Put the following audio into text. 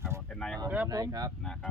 ครับผม เอ็นไนครับผม ครับผม ครับ นะครับ